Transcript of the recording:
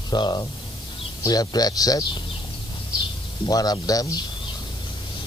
So we have to accept one of them.